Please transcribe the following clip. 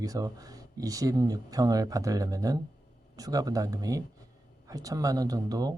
여기서 26평을 받으려면은 추가 부담금이 8천만 원 정도